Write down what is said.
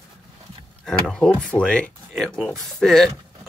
And hopefully it will fit.